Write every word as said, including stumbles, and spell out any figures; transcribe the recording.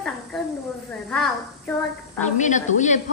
长更多水泡，就会里面的毒液。